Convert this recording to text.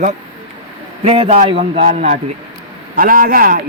త్రేతాయుగం కాలం నాటిది. అలాగా.